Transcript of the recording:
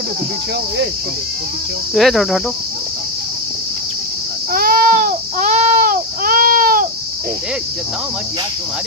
ए थोड़ा हटो। आओ आओ आओ। ए चिल्लाओ मत यार तुम्हारे।